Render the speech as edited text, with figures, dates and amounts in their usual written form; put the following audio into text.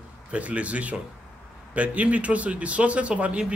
fertilization. But in vitro, the success of an in